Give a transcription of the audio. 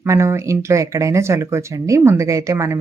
మనం ఇంట్లో ఎక్కడైనా చల్లుకోవచ్చండి. ముందుగా అయితే మనం